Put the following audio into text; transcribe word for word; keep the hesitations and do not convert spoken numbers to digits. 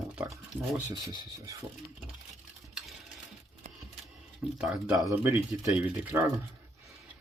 Так, ну ось ось ось ось. Ось. Фу. Так, да, заберіть дітей від екрану.